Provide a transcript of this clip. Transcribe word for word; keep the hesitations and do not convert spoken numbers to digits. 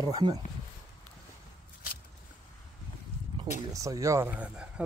الرحمن. خويا سيارة هذا.